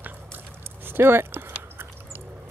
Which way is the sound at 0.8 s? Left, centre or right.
Right.